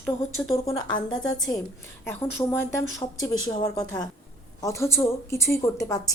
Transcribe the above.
হচ্ছে তোর কোনো আন্দাজ আছে? এখন সময়ের দাম সবচেয়ে বেশি হওয়ার কথা, অথচ কিছুই করতে পারছি।